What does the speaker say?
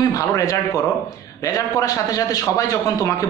ভালো রেজাল্ট করো, রেজাল্ট করার সাথে সাথে সবাই যখন তোমাকে